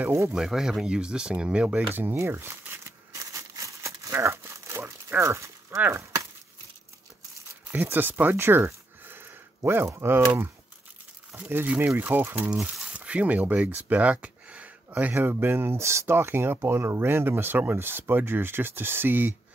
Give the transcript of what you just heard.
Old knife. I haven't used this thing in mailbags in years. It's a spudger. Well, as you may recall from a few mailbags back, I have been stocking up on a random assortment of spudgers just to see